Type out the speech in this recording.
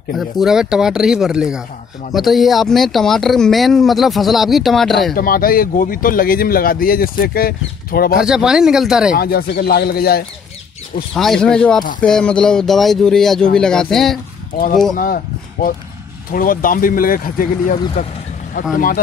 अच्छा, पूरा टमाटर ही भर लेगा। हाँ, मतलब ये आपने टमाटर मेन मतलब फसल आपकी टमाटर है। टमाटर, ये गोभी तो लगेज में लगा दी है जिससे कि थोड़ा बहुत खर्चा पानी निकलता रहे। हाँ, जैसे कि लाग लग जाए उस। हाँ, इसमें जो आप मतलब दवाई दूरी या जो भी लगाते हैं और वो अपना, और थोड़े बहुत दाम भी मिल गए खर्चे के लिए अभी तक। और टमाटर।